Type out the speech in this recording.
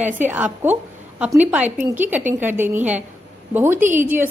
ऐसे आपको अपनी पाइपिंग की कटिंग कर देनी है। बहुत ही इजी।